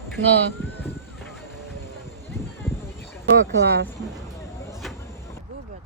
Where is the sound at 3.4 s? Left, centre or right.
Right.